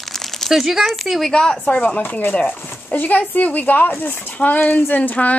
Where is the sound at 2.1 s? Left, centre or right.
Left.